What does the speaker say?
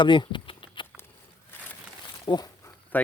นี่ โอ้